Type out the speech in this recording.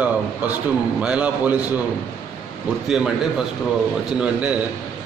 First మహిళా police వృత్తి ఏమంటే ఫస్ట్ వచ్చిన వెంటనే.